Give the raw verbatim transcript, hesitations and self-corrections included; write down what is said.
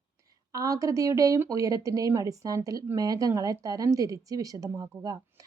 ആകൃതിയുടെയും ഉയരത്തിന്റെയും അടിസ്ഥാനത്തിൽ മേഘങ്ങളെ തരംതിരിച്ച് വിശദമാക്കുക.